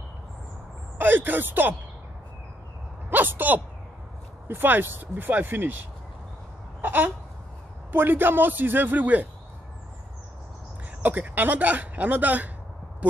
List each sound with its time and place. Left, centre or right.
0.9 s speech: right
3.1 s speech: right
6.8 s a sound: right
7.9 s speech: right
11.0 s speech: right